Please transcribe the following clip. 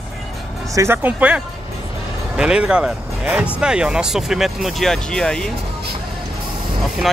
Vocês acompanham. Beleza, galera? É isso daí, ó. Nosso sofrimento no dia a dia aí. Ó, o que nós